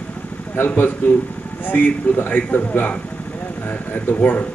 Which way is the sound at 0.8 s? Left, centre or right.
Left.